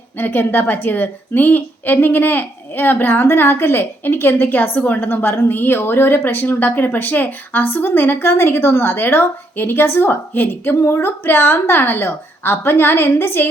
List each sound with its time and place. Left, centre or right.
0.2 s a woman's voice: left
8.1 s a woman's voice: left